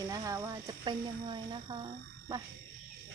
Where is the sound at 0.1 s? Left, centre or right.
Centre.